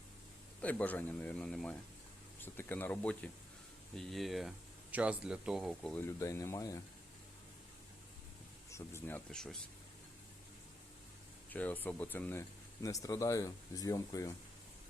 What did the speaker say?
Та й бажання, мабуть, немає. Все-таки на роботі є час для того, коли людей немає, щоб зняти щось. Чи я особо цим не страдаю зйомкою.